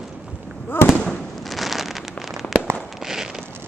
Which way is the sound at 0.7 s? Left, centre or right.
Left.